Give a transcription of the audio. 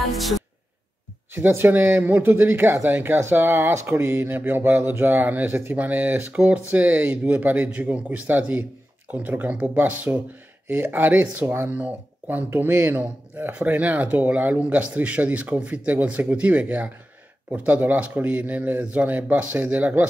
Situazione molto delicata in casa Ascoli, ne abbiamo parlato già nelle settimane scorse. I due pareggi conquistati contro Campobasso e Arezzo hanno quantomeno frenato la lunga striscia di sconfitte consecutive che ha portato l'Ascoli nelle zone basse della classifica.